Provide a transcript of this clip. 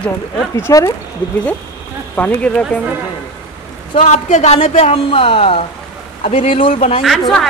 पीछे रे दिग्विजय, पानी गिर रहा है कैमरा। सो आपके गाने पे हम अभी रील वूल बनाएंगे।